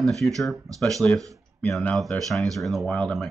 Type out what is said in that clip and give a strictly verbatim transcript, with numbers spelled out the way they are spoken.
In the future, especially if, you know, now that their shinies are in the wild, I might.